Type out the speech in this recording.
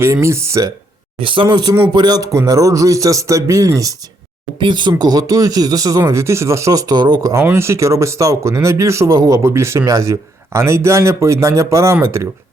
Місце. І саме в цьому порядку народжується стабільність. У підсумку, готуючись до сезону 2026 року, Аонішікі робить ставку не на більшу вагу або більше м'язів, а на ідеальне поєднання параметрів.